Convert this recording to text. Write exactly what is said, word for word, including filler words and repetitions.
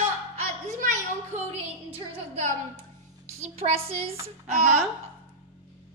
Uh, this is my own code in, in terms of the um, key presses. Uh-huh. Uh,